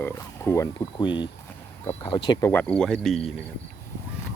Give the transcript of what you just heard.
ควรพูดคุย กับเขาเช็คประวัติวัวให้ดีนะครับ